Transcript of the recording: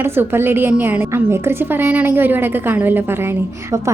Super lady തന്നെയാണ്. അമ്മയെക്കുറിച്ച് പറയാനാണെങ്കിൽ ഒരുപാടൊക്കെ കാണുമല്ലോ പറയാൻ. അപ്പോൾ.